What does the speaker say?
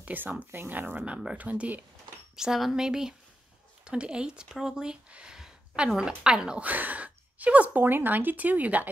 Something, I don't remember. 27 maybe? 28 probably? I don't remember. I don't know. She was born in 92, you guys.